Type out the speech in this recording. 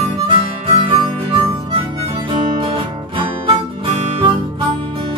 (no speech)